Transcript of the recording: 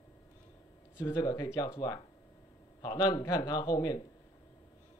是不是这个可以叫出来？好，那你看它后面。